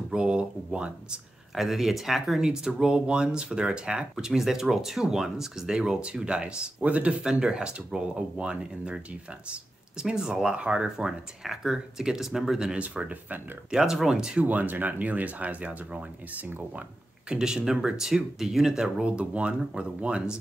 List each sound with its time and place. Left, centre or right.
0.1 s speech: centre
1.5 s speech: centre
12.8 s speech: right
13.7 s speech: centre
14.4 s speech: right
17.3 s speech: centre